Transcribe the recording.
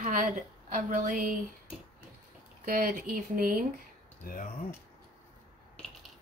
Had a really good evening. Yeah.